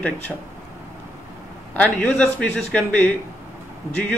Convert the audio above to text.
Architecture. And user species can be GUI.